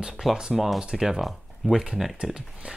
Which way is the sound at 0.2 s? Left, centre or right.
Centre.